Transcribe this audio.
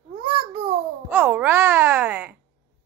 Rubble. All right.